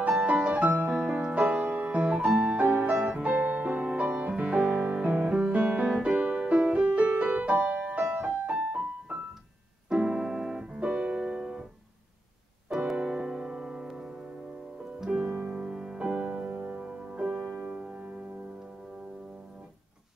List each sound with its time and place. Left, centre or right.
0.0 s music: right
5.9 s music: centre
9.8 s keyboard: centre
12.7 s music: centre
15.2 s music: right
15.5 s music: centre
16.1 s music: right